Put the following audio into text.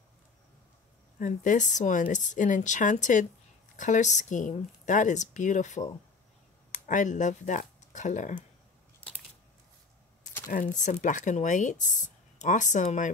And this one, it's an enchanted color scheme. That is beautiful. I love that color. And some black and whites. Awesome. I